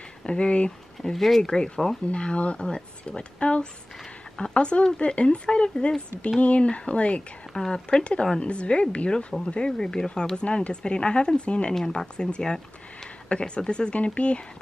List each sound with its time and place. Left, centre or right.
0.2 s speech: left
1.1 s speech: centre
1.5 s speech: centre
2.1 s speech: left
7.5 s speech: centre
8.0 s speech: left
11.7 s speech: centre; by 14.4 s left